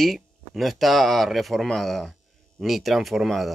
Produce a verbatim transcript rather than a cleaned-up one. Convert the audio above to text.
No está reformada ni transformada.